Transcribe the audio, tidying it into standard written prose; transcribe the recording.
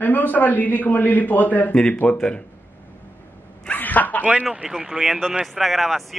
A mí me gustaba Lily como Lily Potter. Lily Potter. Bueno, y concluyendo nuestra grabación.